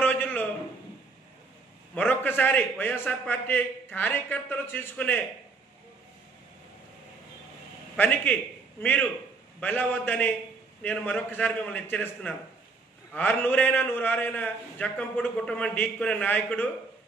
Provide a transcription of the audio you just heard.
రోజుల్లో మరొక్కసారి వైఎస్ఆర్ పార్టీ కార్యకర్తలు చేసుకునే పనికి మీరు బలవద్దని నేను మరొక్కసారి మిమ్మల్ని హెచ్చరిస్తున్నాను. 600 106 జక్కంపూడి కుటుంబం ఢీక్కునే నాయకుడు.